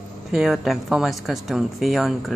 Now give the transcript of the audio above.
First and foremost, custom Fionn.